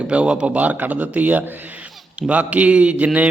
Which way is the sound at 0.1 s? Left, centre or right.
Right.